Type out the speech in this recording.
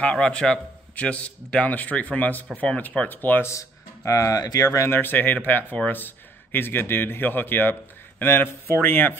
Hot rod shop just down the street from us, Performance Parts Plus. If you're ever in there, say hey to Pat for us. He's a good dude. He'll hook you up. And then a 40 amp.